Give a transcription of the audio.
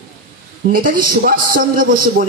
নেতাজি সুভাষচন্দ্র বসু বলে।